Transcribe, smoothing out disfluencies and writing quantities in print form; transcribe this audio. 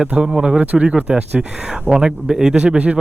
তখন মনে করে চুরি করতে আসছি। অনেক এই দেশে বেশিরভাগ।